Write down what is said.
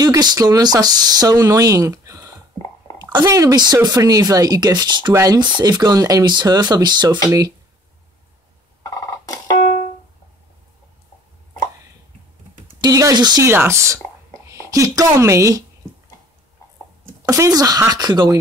Do get slowness, that's so annoying. I think it'd be so funny if like you get strength if you go on enemy's turf, that'd be so funny. Did you guys just see that? He got me. I think there's a hacker going.